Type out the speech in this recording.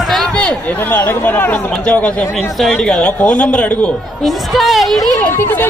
ఏదన్నా అడగమన్నప్పుడు ఇంత మంచి అవకాశం. ఇన్స్టా ఐడి కాదా, ఫోన్ నెంబర్ అడుగు. ఇన్స్టా ఐడి వెతికితే.